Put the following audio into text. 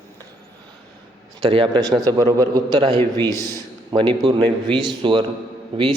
तर या प्रश्नाचं बरोबर उत्तर आहे 20. मणिपूरने 20 सुवर्ण, 20.